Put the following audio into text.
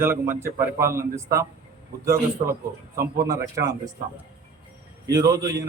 ప్రజలకు మంచి పరిపాలన అందిస్తాం, ఉద్యోగస్తులకు సంపూర్ణ రక్షణ అందిస్తాం. ఈరోజు ఈయన.